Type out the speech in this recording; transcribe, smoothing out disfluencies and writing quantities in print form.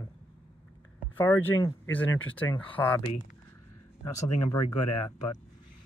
Foraging is an interesting hobby. Not something I'm very good at, but